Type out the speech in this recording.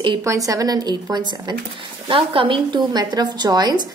8.7 and 8.7. Now coming to method of joints.